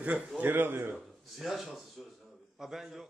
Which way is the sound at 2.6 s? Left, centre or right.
Centre.